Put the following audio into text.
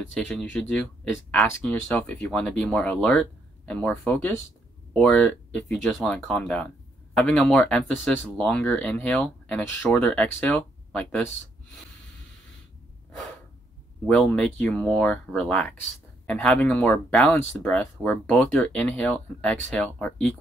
Meditation you should do is asking yourself if you want to be more alert and more focused, or if you just want to calm down. Having a more emphasis, longer inhale and a shorter exhale, like this, will make you more relaxed. And having a more balanced breath where both your inhale and exhale are equal.